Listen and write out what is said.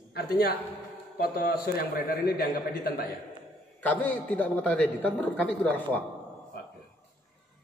Artinya foto sur yang beredar ini dianggap editan, Pak ya? Kami tidak mengatakan editan, menurut kami itu adalah hoax. Oke.